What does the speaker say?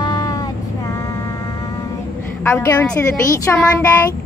Are we going to the beach on Monday?